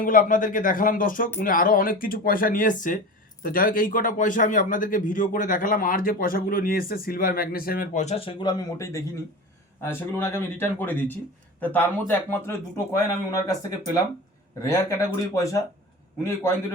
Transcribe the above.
আপনাদেরকে দেখালাম দর্শক, উনি আরও অনেক কিছু পয়সা নিয়ে এসছে। তো যাই হোক, এই কটা পয়সা আমি আপনাদেরকে ভিডিও করে দেখালাম। আর যে পয়সাগুলো নিয়ে এসছে সিলভার ম্যাগনেসিয়ামের পয়সা, সেগুলো আমি মোটেই দেখিনি, সেগুলো ওনাকে আমি রিটার্ন করে দিয়েছি। তো তার মধ্যে একমাত্র দুটো কয়েন আমি ওনার কাছ থেকে পেলাম, রেয়ার ক্যাটাগরির পয়সা। উনি এই কয়েন দুটো।